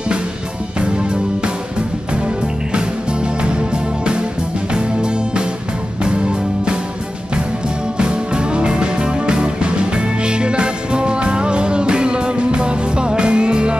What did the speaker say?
Should I fall out of love, my fire in the night?